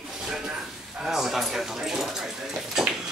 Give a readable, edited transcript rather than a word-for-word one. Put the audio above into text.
No, I don't get another.